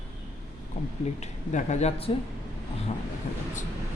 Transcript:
Complete দেখা যাচ্ছে, হ্যাঁ দেখা যাচ্ছে।